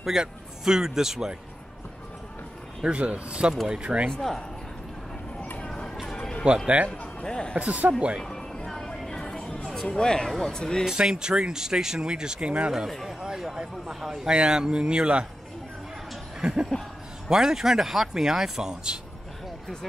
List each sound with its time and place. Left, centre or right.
0.0 s speech: centre
2.9 s speech: right
4.1 s speech: centre
6.4 s speech: right
6.9 s a sound: left
7.5 s speech: right
8.2 s music: centre
8.6 s vehicle: centre
9.8 s speech: centre
10.9 s speech: centre
13.2 s a man's voice: centre
16.3 s a sound: right
17.3 s speech: centre